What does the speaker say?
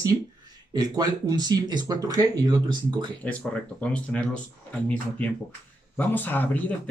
SIM, el cual un SIM es 4G y el otro es 5G. Es correcto, podemos tenerlos al mismo tiempo. Vamos a abrir el